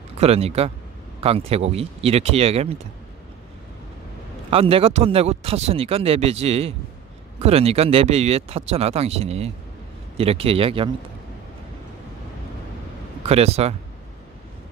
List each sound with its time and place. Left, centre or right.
0.2 s speech: right
4.5 s speech: right
13.2 s speech: right